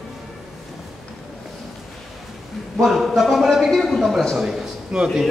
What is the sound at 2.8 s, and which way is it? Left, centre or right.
A man's voice, centre.